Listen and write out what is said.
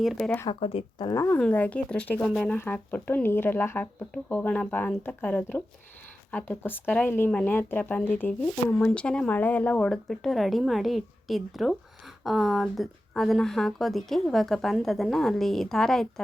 ನೀರು ಬೇರೆ ಹಾಕೋದಿತ್ತಲ್ಲ, ಹಾಗಾಗಿ ದೃಷ್ಟಿಗೊಂಬೆನ ಹಾಕ್ಬಿಟ್ಟು ನೀರೆಲ್ಲ ಹಾಕ್ಬಿಟ್ಟು ಹೋಗೋಣ ಬಾ ಅಂತ ಕರೆದ್ರು. ಅದಕ್ಕೋಸ್ಕರ ಇಲ್ಲಿ ಮನೆ ಹತ್ರ ಬಂದಿದ್ದೀವಿ. ಮುಂಚೆನೇ ಮಳೆ ಎಲ್ಲ ಹೊಡೆದ್ಬಿಟ್ಟು ರೆಡಿ ಮಾಡಿ ಇಟ್ಟಿದ್ದರು ಅದನ್ನು ಹಾಕೋದಕ್ಕೆ. ಇವಾಗ ಬಂದು ಅದನ್ನು ಅಲ್ಲಿ ದಾರ ಇತ್ತಲ್ಲ.